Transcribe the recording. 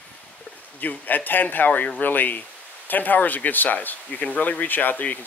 You at 10 power, you're really, 10 power is a good size. You can really reach out there. You can